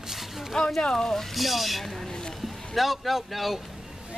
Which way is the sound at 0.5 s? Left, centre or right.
Centre.